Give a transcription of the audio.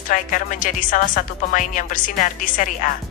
Striker menjadi salah satu pemain yang bersinar di Serie A.